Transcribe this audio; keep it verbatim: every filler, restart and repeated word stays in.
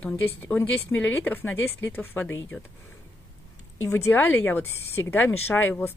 Он десять, он десять миллилитров на десять литров воды идет. И в идеале я вот всегда мешаю его.